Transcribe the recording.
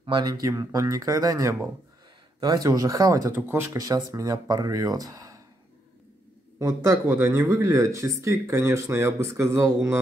Маленьким он никогда не был. Давайте уже хавать, а то кошка сейчас меня порвет. Вот так вот они выглядят. Чизкейк, конечно, я бы сказал, на